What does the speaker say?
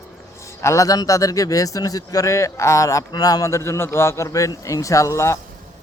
আল্লাহ যেন তাদেরকে বেহেশত নিশ্চিত করে। আর আপনারা আমাদের জন্য দোয়া করবেন ইনশাআল্লাহ।